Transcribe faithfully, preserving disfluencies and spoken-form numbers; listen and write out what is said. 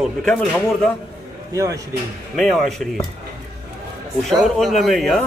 بكام الهامور ده؟ مية وعشرين. مية وعشرين. والشعور قلنا مية.